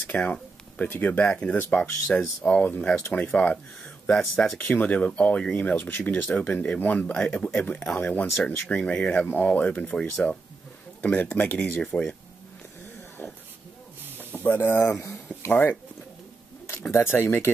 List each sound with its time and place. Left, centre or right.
0.0 s speech: left
2.4 s speech: left
3.3 s speech: centre
4.6 s speech: left
7.9 s speech: left
11.8 s speech: centre
14.3 s speech: left
16.9 s speech: left